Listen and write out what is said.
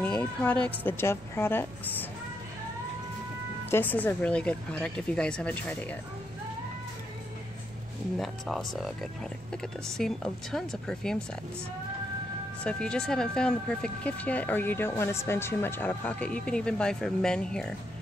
Garnier products, the Dove products. This is a really good product if you guys haven't tried it yet. And that's also a good product. Look at this, same, oh, tons of perfume sets. So if you just haven't found the perfect gift yet, or you don't want to spend too much out of pocket, you can even buy for men here.